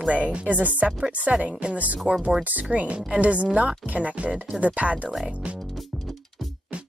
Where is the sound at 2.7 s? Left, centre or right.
Right.